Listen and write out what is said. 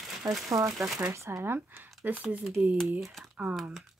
Let's pull out the first item. This is the